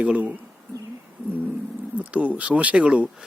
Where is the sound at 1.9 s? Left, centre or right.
Right.